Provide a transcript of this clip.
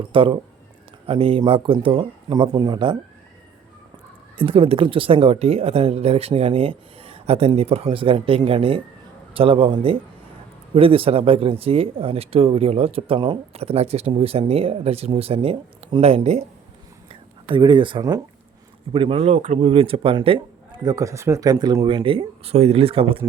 దొరుకుతారు అని మాకు ఎంతో నమ్మకం అన్నమాట. ఎందుకంటే దగ్గర నుంచి చూస్తాం కాబట్టి అతని డైరెక్షన్ కానీ, అతని పర్ఫార్మెన్స్ కానీ, టేకింగ్ కానీ చాలా బాగుంది. వీడియో తీస్తాను అబ్బాయి గురించి, నెక్స్ట్ వీడియోలో చెప్తాను. అతను యాక్ట్ చేసిన మూవీస్ అన్నీ, డైరెక్ట్ చేసిన మూవీస్ అన్నీ ఉన్నాయండి, అది వీడియో చేస్తాను. ఇప్పుడు మనలో ఒక మూవీ గురించి చెప్పాలంటే ఇది ఒక suspense crime thriller movie అండి. సో ఇది రిలీజ్ కాబోతుంది.